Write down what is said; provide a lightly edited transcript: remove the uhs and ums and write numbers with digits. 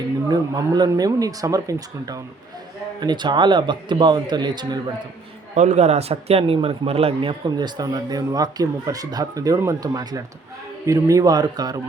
మమ్మలను మేము నీకు సమర్పించుకుంటా ఉన్నాం అని చాలా భక్తిభావంతో లేచి నిలబడతాం. పౌలు గారు ఆ సత్యాన్ని మనకు మరలా జ్ఞాపకం చేస్తూ ఉన్నారు. దేవుని వాక్యము, పరిశుద్ధాత్మ దేవుడు మనతో మాట్లాడుతాం. వీరు మీ వారు కారు.